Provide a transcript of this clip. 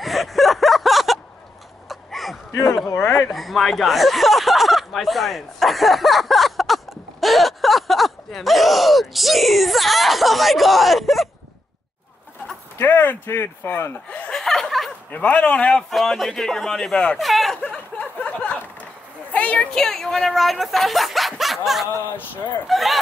Beautiful, right? My gosh. My science. Damn. Jeez! Oh my god! Guaranteed fun. If I don't have fun, you get your money back. Hey, you're cute. You want to ride with us? Sure.